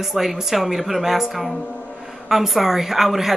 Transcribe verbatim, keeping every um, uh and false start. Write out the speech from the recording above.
This lady was telling me to put a mask on. I'm sorry, I would have had